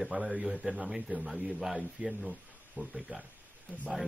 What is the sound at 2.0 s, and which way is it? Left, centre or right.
Speech, centre.